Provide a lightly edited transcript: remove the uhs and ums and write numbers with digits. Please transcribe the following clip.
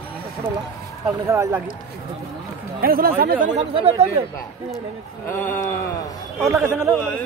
छोड़ला अब निकल आज लागी। हेने सुना, सामने सामने सामने सामने और लगे संग।